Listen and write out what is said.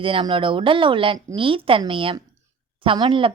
இது நம்மளோட உடலில் உள்ள நீர்த்தன்மையை சமநிலை.